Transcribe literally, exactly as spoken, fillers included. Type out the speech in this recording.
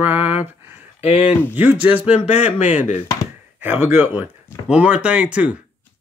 And you just been Batmaned. Have a good one. One more thing too.